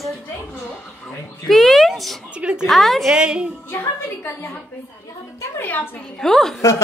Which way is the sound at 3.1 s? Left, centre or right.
Centre.